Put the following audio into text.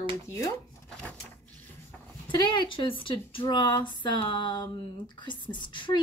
With you. Today I chose to draw some Christmas.